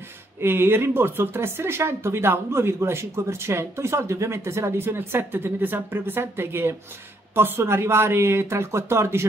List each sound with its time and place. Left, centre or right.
0.4 s speech: right